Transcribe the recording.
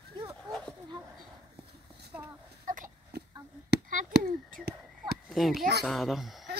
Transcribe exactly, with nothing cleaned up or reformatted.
You also have to. Okay. Um, Captain. Thank you, Father.